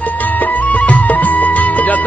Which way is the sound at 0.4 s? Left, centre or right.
Left.